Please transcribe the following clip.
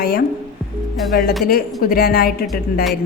വെള്ളത്തിൽ കുതിരാനായിട്ട് ഇട്ടിട്ടുണ്ടായിരുന്നു.